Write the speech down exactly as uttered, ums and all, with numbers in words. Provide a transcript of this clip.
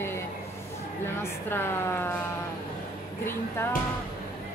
La nostra grinta.